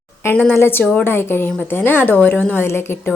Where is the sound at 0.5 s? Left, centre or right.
Left.